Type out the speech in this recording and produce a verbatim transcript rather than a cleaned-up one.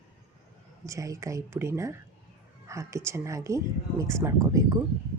ಜಾಯಿಕಾಯಿ ಪುಡಿನ ಹಾಕಿ ಚೆನ್ನಾಗಿ ಮಿಕ್ಸ್ ಮಾಡ್ಕೋಬೇಕು.